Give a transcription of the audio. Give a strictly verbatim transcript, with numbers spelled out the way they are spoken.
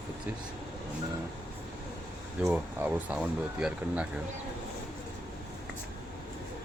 પચીસ. અને જુઓ, આપણો સામાન બધો તૈયાર કરી નાખ્યો.